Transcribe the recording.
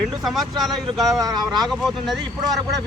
2 సంవత్సరాలు రాకపోతున్నది. ఇప్పటి వరకు కూడా.